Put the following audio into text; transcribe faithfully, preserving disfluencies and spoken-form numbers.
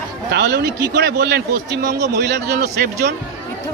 তাহলে উনি কি করে বললেন পশ্চিমবঙ্গ মহিলাদের জন্য সেফ জোন?